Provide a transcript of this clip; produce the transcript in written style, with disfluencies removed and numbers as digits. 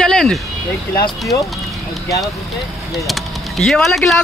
Challenge. एक गिलास पियो और 1100 रुपये ले जाओ। ये वाला गिलास।